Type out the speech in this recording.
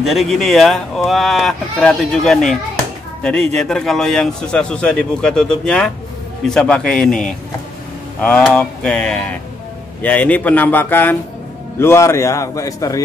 Jadi gini ya, wah kreatif juga nih. Jadi ejector kalau yang susah-susah dibuka tutupnya bisa pakai ini. Oke. Ya, ini penampakan luar ya atau eksterior.